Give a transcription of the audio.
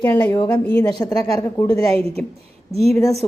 യോഗം ഈ നക്ഷത്രക്കാർക്ക് കൂടുതലായിരിക്കും. ജീവിതം.